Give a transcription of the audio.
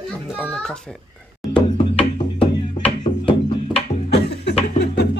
On the coffee.